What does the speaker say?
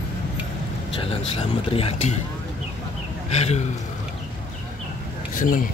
Jalan Slamet Riyadi. Aduh, seneng.